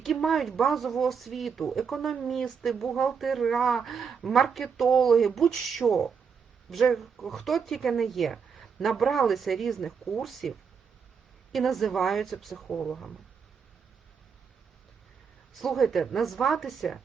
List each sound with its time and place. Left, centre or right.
0.0 s speech: centre
15.5 s speech: centre